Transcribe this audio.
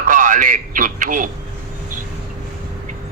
ก็เลขจุดธูป